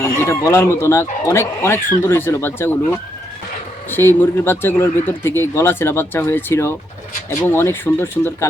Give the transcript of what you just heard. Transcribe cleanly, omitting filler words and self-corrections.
যেটা বলার মতো না, অনেক অনেক সুন্দর হয়েছিল বাচ্চাগুলো। সেই মুরগির বাচ্চাগুলোর ভেতর থেকে গলা ছেঁড়া বাচ্চা হয়েছিল এবং অনেক সুন্দর সুন্দর।